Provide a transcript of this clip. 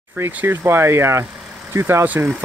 Freaks, here's my 2005.